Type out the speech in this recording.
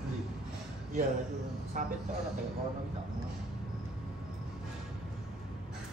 Iya, itu sampai tok ora kayak kono iki gak mau.